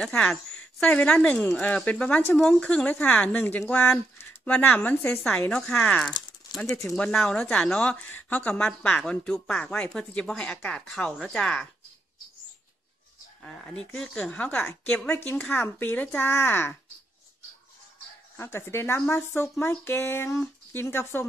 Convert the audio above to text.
นะคะ ใช้เวลานึ่งเป็นประมาณชั่วโมงครึ่งเลยค่ะ นึ่งจนกว่าน้ำมันใสๆ เนาะค่ะ มันจะถึงบ่เน่าเนาะจ้าเนาะ เฮาก็มัดปาก บรรจุปากไว้เพื่อที่จะบ่ให้อากาศเข้าเนาะจ้า อันนี้คือเฮาก็เก็บไว้กินข้ามปีแล้วจ้า เฮาก็สิได้นำมาซุปมาแกง กินกับส้ม